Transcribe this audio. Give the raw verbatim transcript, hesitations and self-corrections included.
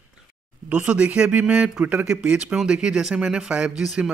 दोस्तों देखिए, अभी मैं ट्विटर के पेज पे हूँ। देखिए जैसे मैंने five G SIM.